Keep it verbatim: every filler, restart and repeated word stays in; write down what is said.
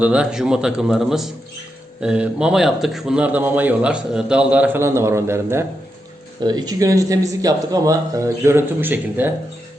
Burada da jumbo takımlarımız. E, mama yaptık. Bunlar da mama yiyorlar. E, daldara falan da var önlerinde. E, iki gün önce temizlik yaptık ama e, görüntü bu şekilde.